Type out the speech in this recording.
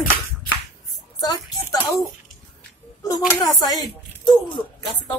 Sakit tahu. Lu mau ngerasain? Tunggu lu, kasih tahu.